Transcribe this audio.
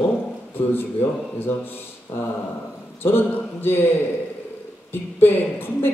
보여지고요. 그래서 저는 이제 빅뱅 컴백.